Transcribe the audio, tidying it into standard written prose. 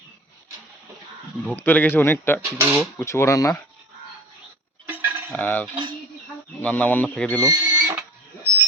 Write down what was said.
ভুক তো লেগেছে অনেকটা, কী করবো, কিছু করার না। আর রান্না বান্না থেকে দিল।